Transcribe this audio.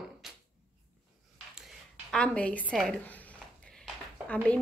Amei, sério. Amei.